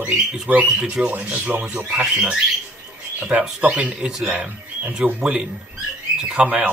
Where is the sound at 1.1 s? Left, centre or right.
Right.